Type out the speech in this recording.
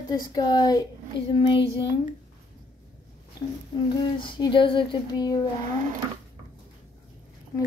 This guy is amazing. Because he does like to be around.